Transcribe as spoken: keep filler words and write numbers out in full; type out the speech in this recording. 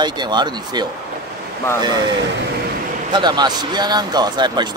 題点はあるにせよ、まあまあ、えー、ただまあ渋谷なんかはさ、やっぱり人